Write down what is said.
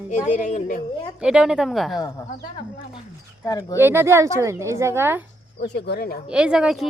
এটাও নিতাম গা। এই না দেয়ালছুন এই জায়গা, এই জায়গায় কি?